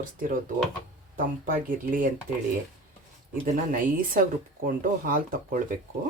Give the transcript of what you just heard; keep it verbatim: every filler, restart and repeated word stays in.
ತೋರಿಸ್ತಿರೋದು ತಂಪಾಗಿರಲಿ ಅಂತೇಳಿ. ಇದನ್ನು ನೈಸಾಗಿ ರುಬ್ಕೊಂಡು ಹಾಲು ತಕ್ಕೊಳ್ಬೇಕು.